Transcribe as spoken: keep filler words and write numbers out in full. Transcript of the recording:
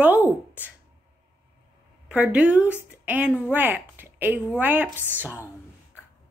Wrote, produced, and rapped a rap song.